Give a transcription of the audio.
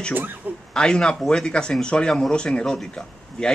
Hecho, hay una poética sensual y amorosa en erótica. De ahí.